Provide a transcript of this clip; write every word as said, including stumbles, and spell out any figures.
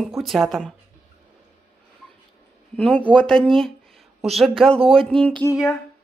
Кутятам. Ну вот они, уже голодненькие.